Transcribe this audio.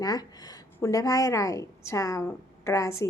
นะ คุณได้ไพ่อะไร ชาวราศี